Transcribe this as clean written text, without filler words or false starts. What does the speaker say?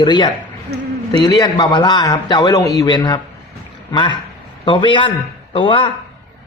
เรียส ซีเรียสบาบาร่าครับ จะเอาไว้ลงอีเวนต์ครับ มา ตัวฟรีกัน ตัว